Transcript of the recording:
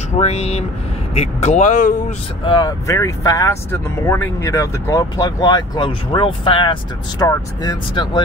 Extreme. It glows very fast in the morning. You know, the glow plug light glows real fast. It starts instantly.